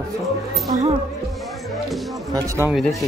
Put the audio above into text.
Aha. Kaç lan video çek.